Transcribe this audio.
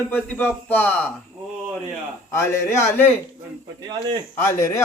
गणपती बाप्पा मोरया. आले रे आले. गणपती आले. आले रे.